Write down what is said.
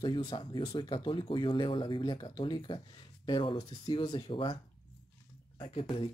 Estoy usando. Yo soy católico, yo leo la Biblia católica, pero a los testigos de Jehová hay que predicar.